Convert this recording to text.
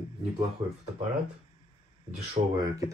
Неплохой фотоаппарат, дешевая.